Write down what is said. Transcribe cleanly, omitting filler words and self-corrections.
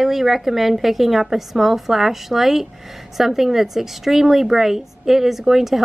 Highly recommend picking up a small flashlight, something that's extremely bright. It is going to